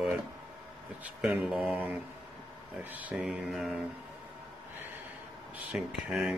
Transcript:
But it's been long. I've seen Kang.